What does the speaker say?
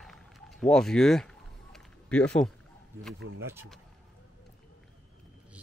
What a view. Beautiful. Beautiful nature.